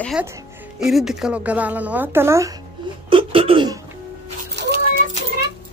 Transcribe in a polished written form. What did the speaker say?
Ahayd irida kaloo gadaalana waatanaa.